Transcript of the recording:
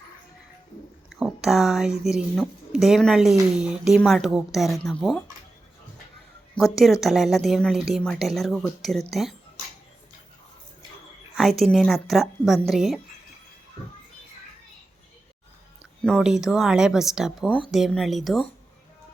ಹೋಗ್ತಾ ಇದ್ದೀರಿ. ಇನ್ನು ದೇವನಹಳ್ಳಿ ಡಿ ಮಾರ್ಟ್ಗೆ ಹೋಗ್ತಾ ಇರೋದು ನಾವು. ಗೊತ್ತಿರುತ್ತಲ್ಲ ಎಲ್ಲ, ದೇವನಹಳ್ಳಿ ಡಿ ಮಾರ್ಟ್ ಎಲ್ಲರಿಗೂ ಗೊತ್ತಿರುತ್ತೆ. ಆಯ್ತು, ಇನ್ನೇನು ಹತ್ರ ಬಂದ್ರಿ ನೋಡಿ. ಇದು ಹಳೆ ಬಸ್ ಸ್ಟಾಪು ದೇವನಹಳ್ಳಿದು.